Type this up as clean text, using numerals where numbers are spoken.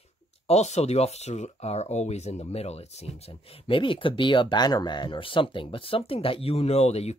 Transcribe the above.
Also, the officers are always in the middle, it seems. And maybe it could be a bannerman or something, but something that you know that you